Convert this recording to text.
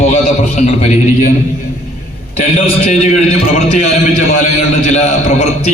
പോകാത്ത പ്രശ്നങ്ങൾ പരിഹരിക്കാനും ടെൻഡർ സ്റ്റേജ് കഴിഞ്ഞ് പ്രവൃത്തി ആരംഭിച്ച പാലങ്ങളുടെ ചില പ്രവൃത്തി.